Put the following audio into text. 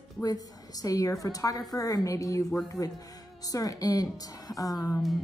With, say, you're a photographer and maybe you've worked with certain